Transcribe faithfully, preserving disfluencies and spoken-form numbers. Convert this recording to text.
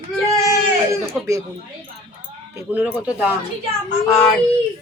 আর এই দেখো বেগুন, বেগুনেরও কত দাম। আর।